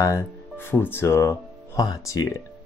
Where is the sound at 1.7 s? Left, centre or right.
Left.